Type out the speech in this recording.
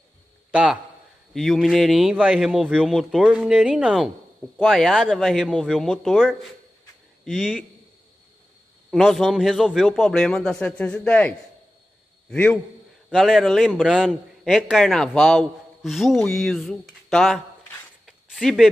Tá. E o Mineirinho vai remover o motor. O Mineirinho não. O Coiada vai remover o motor. E nós vamos resolver o problema da 710. Viu? Galera, lembrando, é carnaval, juízo, tá? Se beber.